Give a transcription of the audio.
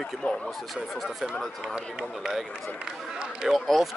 Mycket bra måste jag säga. Första 5 minuterna hade vi många lägen. Sen.